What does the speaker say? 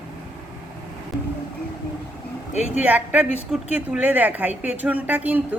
এই যে একটা বিস্কুটকে তুলে দেখাই, পেছনটা কিন্তু।